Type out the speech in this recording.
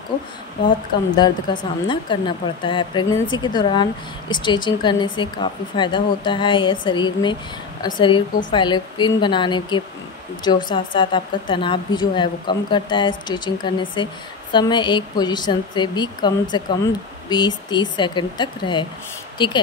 आपको बहुत कम दर्द का सामना करना पड़ता है। प्रेगनेंसी के दौरान स्ट्रेचिंग करने से काफ़ी फ़ायदा होता है। यह शरीर को फैलोपिन बनाने के जो साथ साथ आपका तनाव भी जो है वो कम करता है। स्ट्रेचिंग करने से समय एक पोजीशन से भी कम से कम 20-30 सेकंड तक रहे, ठीक है।